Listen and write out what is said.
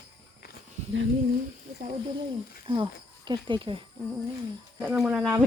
Dami, no? May tao doon eh. Oh, caretaker. Oo. Daan na muna namin.